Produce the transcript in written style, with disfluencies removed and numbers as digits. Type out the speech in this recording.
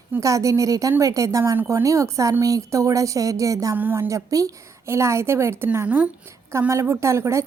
ఇంకా దీన్ని రిటర్న్ పెట్టేద్దాం అనుకొని ఒకసారి మీతో కూడా షేర్ చేద్దాము అని చెప్పి ఇలా అయితే పెడుతున్నాను. కమ్మల బుట్టాలు కూడా.